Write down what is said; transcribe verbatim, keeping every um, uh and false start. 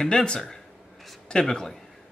Condenser, typically.